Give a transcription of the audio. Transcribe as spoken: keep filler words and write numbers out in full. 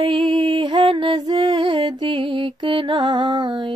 है नज़दीक ना।